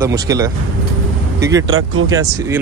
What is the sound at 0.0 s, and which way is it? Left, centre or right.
Speech, centre.